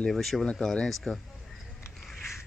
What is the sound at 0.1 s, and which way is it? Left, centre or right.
Speech, centre.